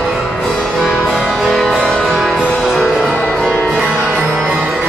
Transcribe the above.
(no speech)